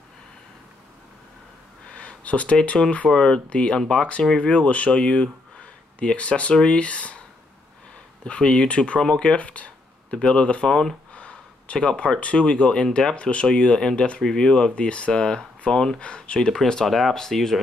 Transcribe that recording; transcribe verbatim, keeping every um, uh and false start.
So stay tuned for the unboxing review. We'll show you the accessories, the free YouTube promo gift, the build of the phone. Check out part two. We go in depth. We'll show you an in-depth review of this uh, phone, show you the pre-installed apps, the user